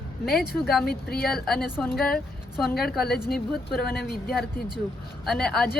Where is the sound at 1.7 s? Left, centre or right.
Centre.